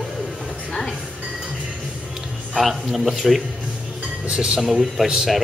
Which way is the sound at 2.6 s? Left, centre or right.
Centre.